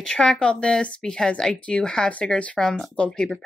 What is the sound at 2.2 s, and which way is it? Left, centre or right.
Speech, left.